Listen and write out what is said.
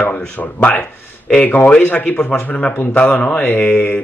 Con el sol. Vale, como veis aquí, pues más o menos me he apuntado, ¿no?